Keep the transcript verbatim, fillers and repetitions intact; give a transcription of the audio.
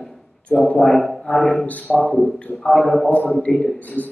To apply I D F M S P A R Q L to other authored databases.